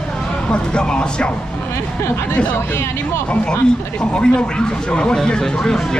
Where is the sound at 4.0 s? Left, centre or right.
Left.